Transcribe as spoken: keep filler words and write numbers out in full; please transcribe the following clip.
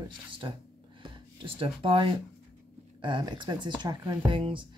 It's just a just a buy um, expenses tracker and things.